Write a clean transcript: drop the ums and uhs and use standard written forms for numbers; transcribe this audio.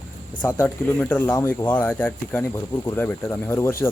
7-8 kilometre लांब एक व्हाळ आहे, त्या ठिकाणी भरपूर कुर्ल्या भेटतात. आम्ही हरवर्षी जातो.